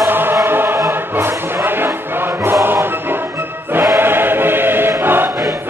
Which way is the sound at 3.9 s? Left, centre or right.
Right.